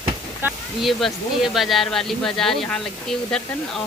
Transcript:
ये बस्ती है बाजार वाली, बाजार यहाँ लगती है उधर तन। और।